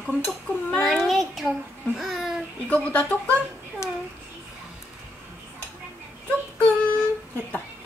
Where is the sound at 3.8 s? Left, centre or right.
Left.